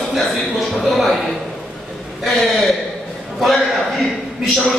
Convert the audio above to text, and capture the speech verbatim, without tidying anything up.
Um exemplo hoje para toda a Bahia. É, o colega Davi me chama de